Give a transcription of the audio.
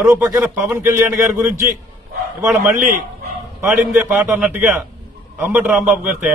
మరో పక్కన పవన్ కళ్యాణ్ గారి గురించి ఇవాళ మళ్లీ పాడిందే పాట అన్నట్టుగా అంబటి రాంబాబు గారు.